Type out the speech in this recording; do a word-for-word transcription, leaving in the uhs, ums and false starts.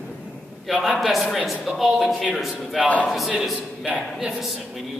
You know, I'm best friends with all the caterers in the valley because it is magnificent when you